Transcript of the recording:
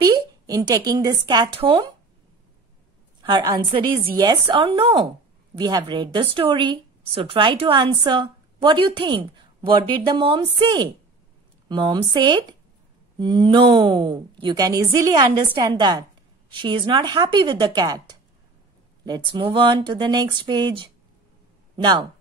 In taking this cat home? Her answer is yes or no. We have read the story, so try to answer. What do you think? What did the mom say? Mom said, no. You can easily understand that. She is not happy with the cat. Let's move on to the next page. Now,